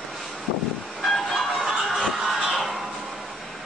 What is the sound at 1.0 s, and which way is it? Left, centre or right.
Music, centre.